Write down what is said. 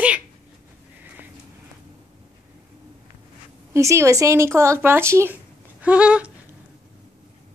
You see what Santa Claus brought you?